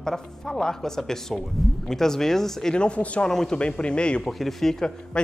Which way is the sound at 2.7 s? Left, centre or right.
Left.